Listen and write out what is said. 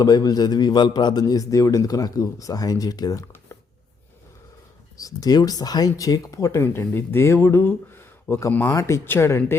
Bible చదివి, ఇవాళ ప్రార్థన చేసి దేవుడు ఎందుకు నాకు సహాయం చేయట్లేదు అనుకుంటాం. దేవుడు సహాయం చేయకపోవటం ఏంటండి? దేవుడు ఒక మాట ఇచ్చాడంటే.